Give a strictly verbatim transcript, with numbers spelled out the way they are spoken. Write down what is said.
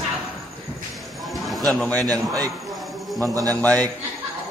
Bukan pemain yang baik, penonton yang baik.